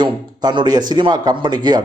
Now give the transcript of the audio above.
தன்னுடைய சினிமா கம்பெனிக்கு.